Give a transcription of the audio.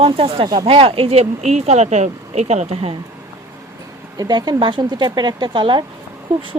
50 টাকা। ভাইয়া এই যে এই কালারটা, হ্যাঁ, দেখেন বাসন্তী টাইপের একটা কালার, খুব।